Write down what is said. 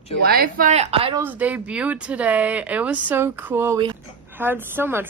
Wi-Fi Idols debut today. It was so cool. We had so much.